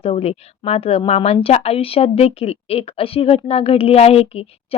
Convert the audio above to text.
गाजवले. मात्र मामांच्या आयुष्यात देखील एक अशी घटना घडली आहे की.